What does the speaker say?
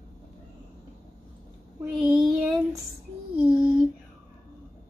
Wait and see.